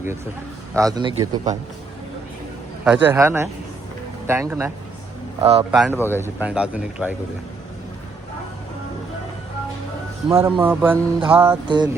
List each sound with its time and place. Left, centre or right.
0.8 s a man's voice: centre
2.8 s a man's voice: centre
5.7 s speech: centre
6.2 s speech: centre
10.2 s a man's voice: centre
10.6 s a man's voice: centre